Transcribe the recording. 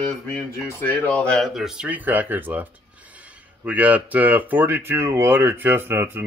Me and Juice ate all that. There's 3 crackers left. We got 42 water chestnuts in